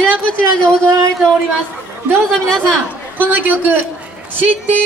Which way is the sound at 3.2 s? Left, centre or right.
Right.